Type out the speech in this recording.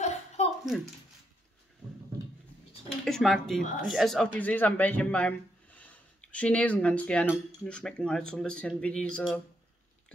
Ich mag die. Ich esse auch die Sesambällchen beim Chinesen ganz gerne. Die schmecken halt so ein bisschen wie diese.